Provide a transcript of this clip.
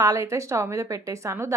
పాలైతే స్టవ్ మీద పెట్టేసాను.